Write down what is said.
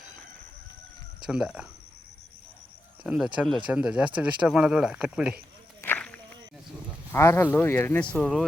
ಚಂದ ಚಂದ ಚಂದ ಚಂದ. ಜಾಸ್ತಿ ಡಿಸ್ಟರ್ಬ್ ಮಾಡೋದು ಬೇಡ, ಕಟ್ಬಿಡಿ. ಆರಲ್ಲು, ಎರಡನೇ ಸೂರು.